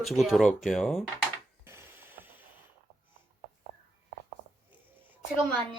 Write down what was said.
마치고 돌아올게요. 잠깐만요.